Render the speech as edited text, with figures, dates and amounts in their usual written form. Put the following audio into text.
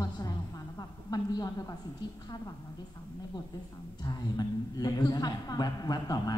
แสดงออกมาแล้วแบบมัน beyond ไปกว่าสิ่งที่คาดหวังเราด้วยซ้ำในบทด้วยซ้ำ ใช่ มันเร็วนั่นแหละแวบแวบต่อมา